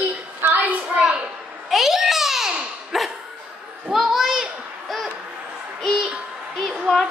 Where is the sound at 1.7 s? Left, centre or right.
Centre.